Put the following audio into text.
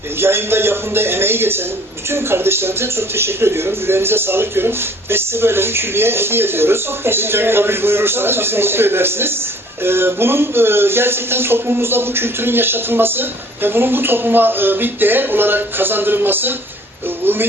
Yayında, yapımda emeği geçen bütün kardeşlerimize çok teşekkür ediyorum. Yüreğinize sağlık diyorum. Ve size böyle bir külliye hediye ediyoruz. Çok teşekkür Lütfen kabul buyurursanız Çok bizi mutlu edersiniz. Bunun gerçekten toplumumuzda bu kültürün yaşatılması ve bunun bu topluma bir değer olarak kazandırılması ümit.